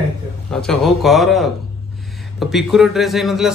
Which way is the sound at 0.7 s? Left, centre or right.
Centre.